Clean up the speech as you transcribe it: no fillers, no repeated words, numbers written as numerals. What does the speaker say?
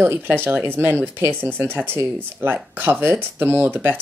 Guilty pleasure is men with piercings and tattoos, like covered, the more the better.